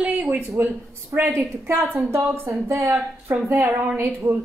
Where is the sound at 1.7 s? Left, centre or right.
Right.